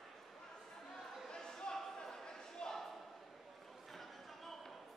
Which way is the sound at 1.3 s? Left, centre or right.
Centre.